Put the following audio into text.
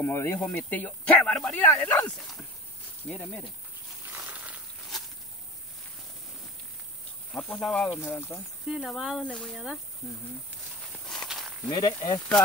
Como dijo mi tío, ¡qué barbaridad, entonces! Mire, mire. Ah, pues lavado, ¿me da entonces? Sí, lavado le voy a dar. Mire, esta.